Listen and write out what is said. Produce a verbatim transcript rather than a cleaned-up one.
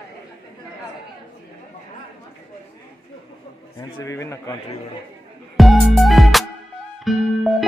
यहाँ चाहिँ विभिन्न कन्ट्रीबाट।